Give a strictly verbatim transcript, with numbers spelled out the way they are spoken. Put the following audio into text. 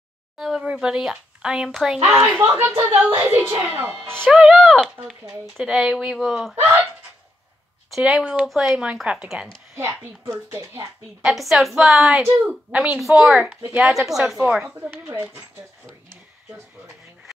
Hello everybody, I am playing Minecraft. Hi, welcome to the Lizzie channel! Shut up! Okay. Today we will... Ah! Today we will play Minecraft again. Happy birthday, happy birthday. Episode five! I mean four! Yeah, it's episode four. Open up your presents just for you. Just for you.